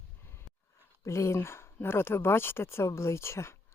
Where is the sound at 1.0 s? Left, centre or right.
Left.